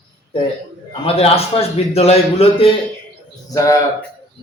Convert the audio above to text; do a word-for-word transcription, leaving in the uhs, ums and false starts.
আমাদের আশপাশ বিদ্যালয়গুলোতে যারা।